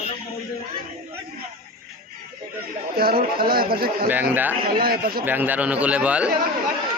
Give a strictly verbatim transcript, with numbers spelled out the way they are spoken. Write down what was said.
তেরোর খেলা এপাশে খেলা। ব্যাংদা। খেলা এপাশে। ব্যাংদার অনুকূলে বল।